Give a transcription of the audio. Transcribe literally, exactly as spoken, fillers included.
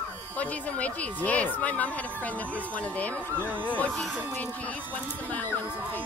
Bodgies and wedgies, Yeah. yes. My mum had a friend that was one of them. Yeah, yeah. Bodgies and wedgies, one's the male, one's the female.